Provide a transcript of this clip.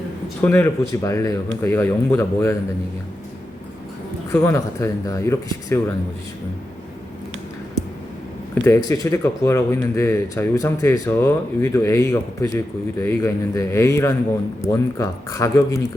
손해를 보지 말래요. 그러니까 얘가 0보다 뭐 해야 된다는 얘기야? 크거나 같아야 된다. 이렇게 식 세우라는 거지, 지금. 그때 x의 최대값 구하라고 했는데, 자, 이 상태에서 여기도 a가 곱해져 있고 여기도 a가 있는데 a라는 건 원가, 가격이니까.